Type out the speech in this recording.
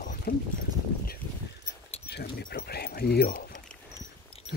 Van. Semmi probléma. Jó van.